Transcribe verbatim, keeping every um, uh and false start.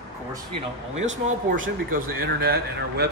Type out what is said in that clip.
Of course, you know, only a small portion because the internet and our website.